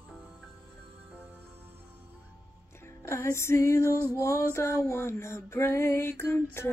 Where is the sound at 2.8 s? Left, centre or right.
Left.